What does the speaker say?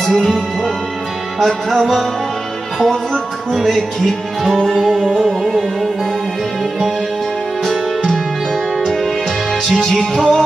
ツンと頭こずくねきっと。父と。